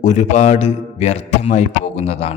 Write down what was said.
ഒരുപാട് വ്യർത്ഥമായി പോകുന്നതാണ്.